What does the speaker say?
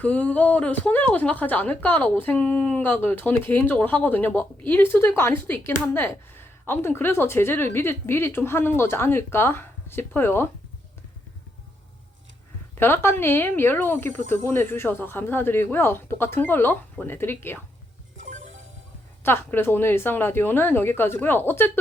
그거를 손해라고 생각하지 않을까라고 생각을 저는 개인적으로 하거든요. 뭐 일 수도 있고 아닐 수도 있긴 한데 아무튼 그래서 제재를 미리 미리 좀 하는 거지 않을까 싶어요. 벼락가님 옐로우 기프트 보내주셔서 감사드리고요. 똑같은 걸로 보내드릴게요. 자, 그래서 오늘 일상 라디오는 여기까지고요. 어쨌든.